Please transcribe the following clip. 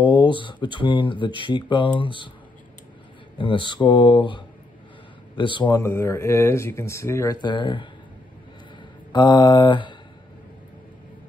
Holes between the cheekbones and the skull. This one there is, you can see right there.